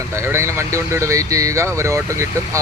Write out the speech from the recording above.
എവിടെയെങ്കിലും വണ്ടി കൊണ്ട് ഇവിടെ വെയിറ്റ് ചെയ്യുക, ഒരു ഓട്ടം കിട്ടും. ആ.